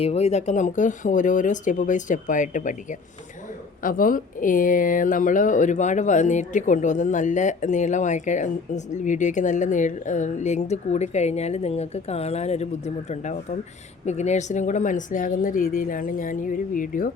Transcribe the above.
ഇതൊക്കെ നമുക്ക് ഓരോരോ സ്റ്റെപ്പ് ബൈ സ്റ്റെപ്പായിട്ട് പഠിക്കാം. അപ്പം നമ്മൾ ഒരുപാട് നീട്ടിക്കൊണ്ടുവന്ന് നല്ല നീളമായി വീഡിയോയ്ക്ക് നല്ല ലെങ്ത് കൂടിക്കഴിഞ്ഞാൽ നിങ്ങൾക്ക് കാണാനൊരു ബുദ്ധിമുട്ടുണ്ടാകും. അപ്പം ബിഗിനേഴ്സിനും കൂടെ മനസ്സിലാകുന്ന രീതിയിലാണ് ഞാൻ ഈ ഒരു വീഡിയോ.